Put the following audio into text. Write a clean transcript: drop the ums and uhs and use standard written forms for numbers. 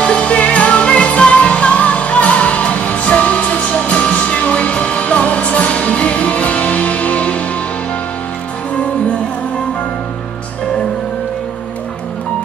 คนเดียวในใจของเธอฉันจะใช้ชีวิตต่อจากนี้ เพื่อรักเธอ